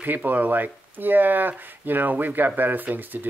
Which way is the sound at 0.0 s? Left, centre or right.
Right.